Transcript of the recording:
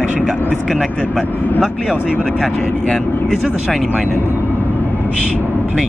Connection got disconnected, but luckily I was able to catch it at the end. It's just a shiny Minun. Shh, plane.